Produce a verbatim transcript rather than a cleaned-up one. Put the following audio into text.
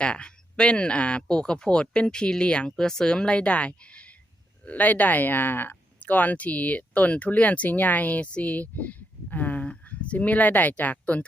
ก็เป็นอ่าปลูกข้าวโพดเป็นพี่เลี้ยงเพื่อเสริมรายได้ รายได้อ่าก่อนที่ต้นทุเรียนสิใหญ่สิ อ่าสิมีรายได้จากต้น